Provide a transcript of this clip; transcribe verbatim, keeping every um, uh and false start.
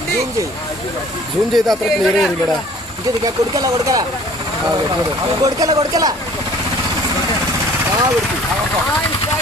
Zoom ചെയ്താൽ അത്ര clear വരില്ലടാ. കൊടുക്കല കൊടുക്കല കൊടുക്കല കൊടുക്കല. ആ കൊടുത്തു.